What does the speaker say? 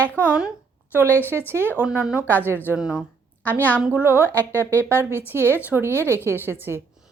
এখন চলে এসেছি অন্যান্য কাজের জন্য। আমি আমগুলো একটা পেপার বিছিয়ে ছড়িয়ে রেখে এসেছি।